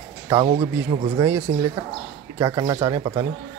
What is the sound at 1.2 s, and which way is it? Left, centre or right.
Speech, centre.